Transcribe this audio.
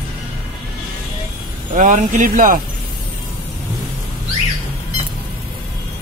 ওই horn clip লা।